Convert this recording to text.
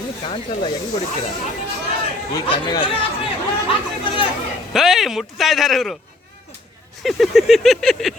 ಕಾಣಿಸಲ್ಲ, ಹೆಂಗ್ ಹೊಡಿತೀರಾ ಈಗ ಕಣ್ಣಗಾದ? ಏಯ್, ಮುಟ್ತಾ ಇದ್ದಾರೆ ಇವರು.